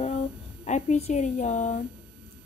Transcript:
I appreciate it, y'all.